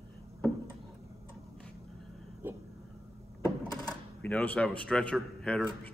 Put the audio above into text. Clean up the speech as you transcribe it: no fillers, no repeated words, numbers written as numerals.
If you notice, I have a stretcher, header,